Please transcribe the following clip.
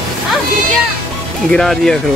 गिर गया। गिरा दिया करो।